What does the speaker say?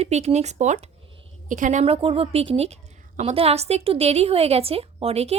Picnic spot, এখানে আমরা করব পিকনিক। আমাদের আসতে একটু দেরি হয়ে গেছে, অনেকে।